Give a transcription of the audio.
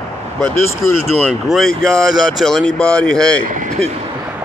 But this scooter's doing great, guys. I tell anybody, hey,